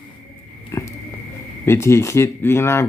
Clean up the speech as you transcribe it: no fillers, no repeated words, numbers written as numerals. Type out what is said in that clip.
วิธีคิดวิ่งล่าง